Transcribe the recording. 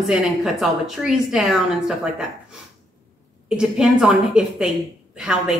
In and cuts all the trees down and stuff like that. It depends on how they